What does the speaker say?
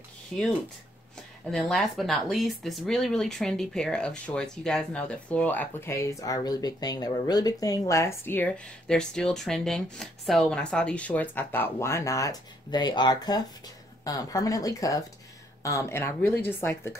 Cute. And then last but not least, this really, really trendy pair of shorts. You guys know that floral appliques are a really big thing. They were a really big thing last year. They're still trending. So when I saw these shorts, I thought, why not? They are cuffed, permanently cuffed. And I really just like the